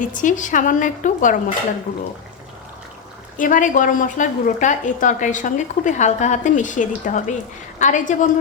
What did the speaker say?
দিচ্ছি সামান্য একটু গরম মশলার গুঁড়ো। এবারে গরম মশলার গুঁড়োটা এই তরকারির সঙ্গে খুবই হালকা হাতে মিশিয়ে দিতে হবে। আর এই যে বন্ধু।